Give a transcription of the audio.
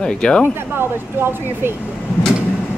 There you go. That ball, there's balls on your feet.